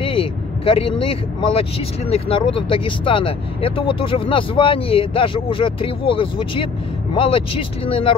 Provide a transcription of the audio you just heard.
Коренных малочисленных народов Дагестана. Это вот уже в названии даже уже тревога звучит. Малочисленные народы.